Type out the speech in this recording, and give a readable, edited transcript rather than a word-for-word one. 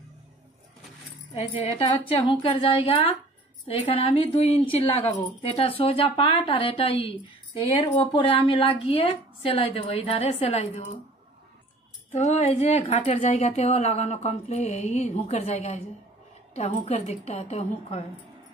এই যে এটা হচ্ছে হুকের জায়গা, তো এখানে আমি 2 ইঞ্চি লাগাবো। এটা সোজা পাট আর এটা ই, এর ওপরে আমি লাগিয়ে সেলাই দেবো, এই ধারে সেলাই দেবো। তো এই যে ঘাটের জায়গাতেও লাগানো কমপ্লিট। এই হুকের জায়গায় যে এটা হুকের দিকটা, তো হুক হবে।